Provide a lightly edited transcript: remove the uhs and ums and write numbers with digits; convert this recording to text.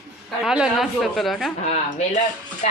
હાલો, નાસ્તો કરો કા. હા, વેલા.